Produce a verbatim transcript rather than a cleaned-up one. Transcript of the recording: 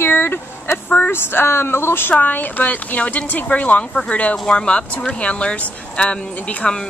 Scared at first, um, a little shy, but you know, it didn't take very long for her to warm up to her handlers um, and become